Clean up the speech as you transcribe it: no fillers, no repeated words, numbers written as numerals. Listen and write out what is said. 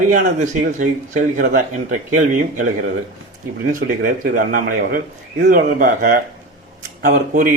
சரியான திசையில் செல்கிறதா என்ற கேள்வியும் எழுகிறது இப்படின்னு சொல்லிக்கிறார் திரு அண்ணாமலை அவர்கள். இது தொடர்பாக அவர்.